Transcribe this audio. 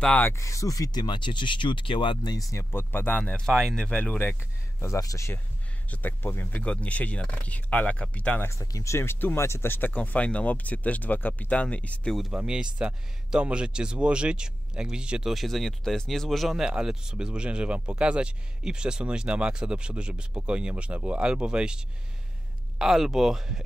Tak, sufity macie czyściutkie, ładne, nic nie podpadane, fajny welurek, to zawsze się, że tak powiem, wygodnie siedzi na takich ala kapitanach z takim czymś. Tu macie też taką fajną opcję, też dwa kapitany i z tyłu dwa miejsca. To możecie złożyć. Jak widzicie, to siedzenie tutaj jest niezłożone, ale tu sobie złożyłem, żeby wam pokazać i przesunąć na maksa do przodu, żeby spokojnie można było albo wejść, albo